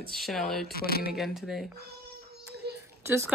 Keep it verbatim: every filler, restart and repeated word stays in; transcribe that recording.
It's Chanel twinning again today. Just got